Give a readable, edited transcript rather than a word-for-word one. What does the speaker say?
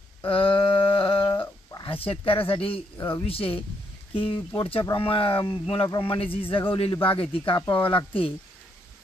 हा शेतकऱ्यासाठी विषय की पोटच्या मुलाप्रमाणे जी जगवलेली बाग आहे ती कापावं लागते.